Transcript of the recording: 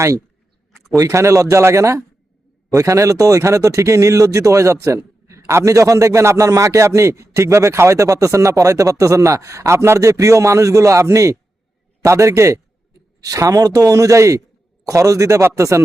নাই, ওইখানে লজ্জা লাগে না? ওইখানে তো ঠিকই নির্লজ্জিত হয়ে যাচ্ছেন। আপনি যখন দেখবেন আপনার মাকে আপনি ঠিকভাবে খাওয়াইতে পারতেছেন না, পড়াইতে পারতেছেন না, আপনার যে প্রিয় মানুষগুলো আপনি তাদেরকে সামর্থ্য অনুযায়ী খরচ দিতে পারতেছেন।